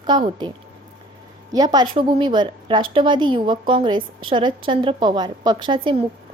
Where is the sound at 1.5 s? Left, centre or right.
Centre.